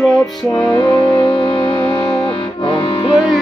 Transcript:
Of sorrow, I'm playing.